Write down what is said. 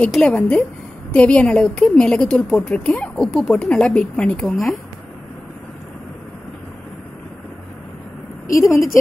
எக்கில் வந்து தேவையான அளவுக்கு மிளகுத்தூள் போட்டிருக்கேன். உப்பு போட்டு நல்லா பீட் பண்ணிக்கோங்க. இது வந்து